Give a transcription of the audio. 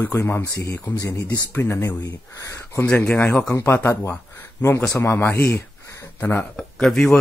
Koi mam si hi, khumzen hi discipline na neu hi. Khumzen ke ngai ho kang pa tat wa. Nuam ka sa mama hi. Tana ka viewer.